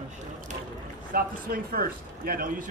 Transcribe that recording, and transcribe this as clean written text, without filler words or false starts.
Stop the swing first. Yeah, don't use your